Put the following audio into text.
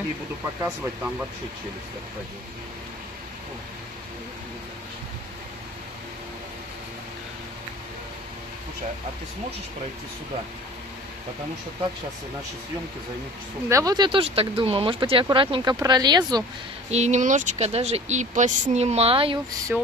И буду показывать, там вообще челюсть отпадет. Слушай, а ты сможешь пройти сюда? Потому что так сейчас и наши съемки займут часов. Да вот я тоже так думаю. Может быть, я аккуратненько пролезу и немножечко даже и поснимаю все.